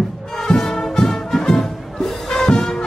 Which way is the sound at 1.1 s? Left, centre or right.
Centre.